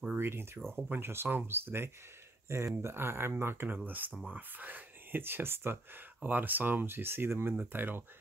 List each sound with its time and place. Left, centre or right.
0.1 s speech: right
2.4 s speech: right
3.6 s speech: right